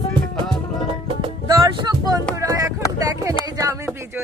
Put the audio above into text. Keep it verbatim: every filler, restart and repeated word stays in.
দর্শক বন্ধুরা, এখন দেখেন এই যে আমি বিজয়ী।